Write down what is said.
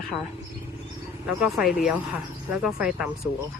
ค่ะ แล้วก็ไฟเลี้ยวค่ะ แล้วก็ไฟต่ำสูงค่ะ